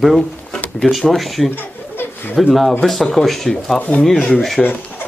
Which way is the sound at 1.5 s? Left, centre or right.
Left.